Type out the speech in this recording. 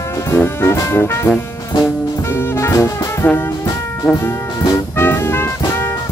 (no speech)